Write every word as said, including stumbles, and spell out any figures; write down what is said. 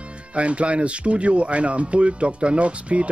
Ein kleines Studio, einer am Pult, Doktor Knox, Peter.